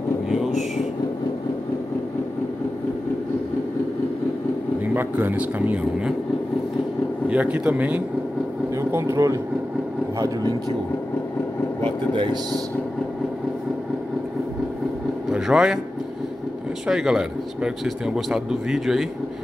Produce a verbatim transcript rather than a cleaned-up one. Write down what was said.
Pneus. Bem bacana esse caminhão, né? E aqui também tem o controle, o Radiolink, o A T dez. Tá joia? Então é isso aí, galera. Espero que vocês tenham gostado do vídeo aí.